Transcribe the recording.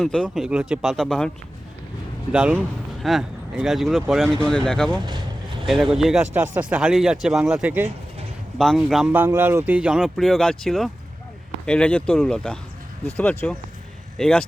তো এগুলো হচ্ছে পাতাবাহার, দারুণ। হ্যাঁ, এই গাছগুলো পরে আমি তোমাদের দেখাবো। এ দেখো, যে গাছটা আস্তে আস্তে হারিয়ে যাচ্ছে বাংলা থেকে, গ্রাম বাংলার অতি জনপ্রিয় গাছ ছিল, এটা হচ্ছে তরুলতা, বুঝতে পারছো? এই গাছ।